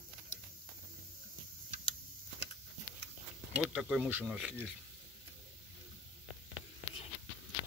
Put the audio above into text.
Вот такой мышь у нас есть.